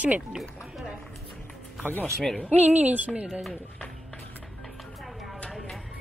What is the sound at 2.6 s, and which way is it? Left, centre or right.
Speech, right.